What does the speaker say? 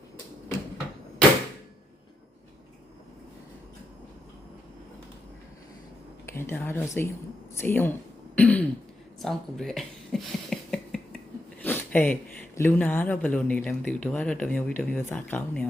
ကဲဒါကတော့စေယုံစေယုံစောင်းကူတဲ့ဟေးလူနာကတော့ဘယ်လိုနေလဲမသိဘူး။တို့ကတော့တမျိုးပြီးတမျိုးစားကောင်းနေ။